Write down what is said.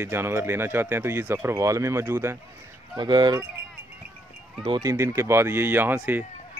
जानवर लेना चाहते हैं तो ये ज़फ़रवाल में मौजूद हैं, मगर 2-3 दिन के बाद ये यहाँ से।